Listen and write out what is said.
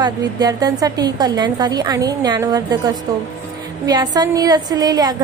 विद्यार्थ्यांसाठी कल्याणकारी आणि ज्ञानवर्धक असतो. व्यासांनी रचलेल्या.